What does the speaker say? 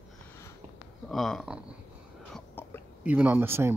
Even on the same